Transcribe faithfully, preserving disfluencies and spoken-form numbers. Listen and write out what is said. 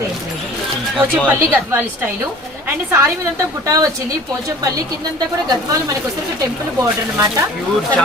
Pochampally Gadwal style. And sorry మీదంతా బుటా వచ్చింది పోచంపల్లి, కిందంతా కూడా గద్వాలు మనకి వస్తుంది, టెంపుల్ బార్డర్ అనమాట.